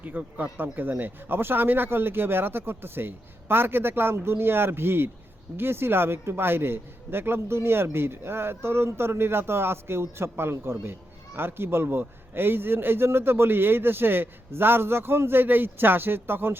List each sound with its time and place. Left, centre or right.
0.0 s a man's voice: right